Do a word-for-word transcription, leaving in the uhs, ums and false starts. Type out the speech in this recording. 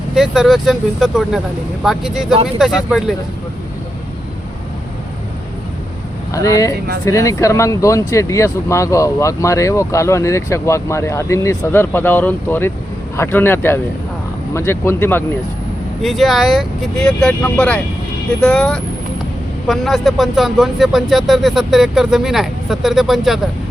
ते सर्वेक्षण भिंत तोडण्यात आलेली आहे. बाकीची जमीन तशीच पडलेली आहे. आणि श्रेणी क्रमांक दोनचे डी एस माग वाघमारे व कालवा निरीक्षक वाघमारे आदींनी सदर पदावरून त्वरित हटवण्यात यावे. म्हणजे कोणती मागणी अशी? ही जे आहे की ती एक गट नंबर आहे, तिथं पन्नास ते पंचावन्न, दोनशे पंच्याहत्तर ते सत्तर एकर जमीन आहे, सत्तर ते पंच्याहत्तर.